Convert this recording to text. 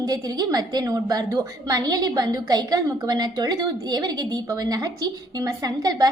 ಹಿಂದೆ ತಿರುಗಿ ಮತ್ತೆ ನೋಡಬಾರ್ದು. ಮನೆಯಲ್ಲಿ ಬಂದು ಕೈಕಾಲು ಮುಖವನ್ನು ತೊಳೆದು ದೇವರಿಗೆ ದೀಪವನ್ನು ಹಚ್ಚಿ ನಿಮ್ಮ ಸಂಕಲ್ಪ.